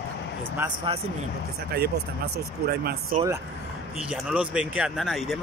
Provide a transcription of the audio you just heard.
Es más fácil, miren, porque esa calle pues está más oscura y más sola. Y ya no los ven que andan ahí de